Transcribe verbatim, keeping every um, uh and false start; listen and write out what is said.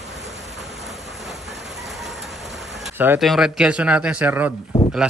So ito yung red Kelso natin, Sir Rod. Class.